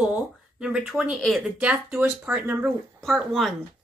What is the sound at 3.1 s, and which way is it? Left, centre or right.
Speech, centre.